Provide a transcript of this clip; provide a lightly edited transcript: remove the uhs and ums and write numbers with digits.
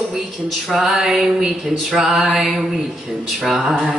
We can try, we can try, we can try.